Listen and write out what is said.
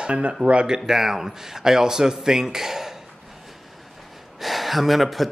One rug down. I also think I'm gonna put